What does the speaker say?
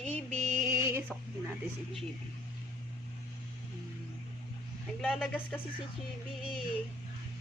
Chibi! Sukbin natin si Chibi. Naglalagas kasi si Chibi eh.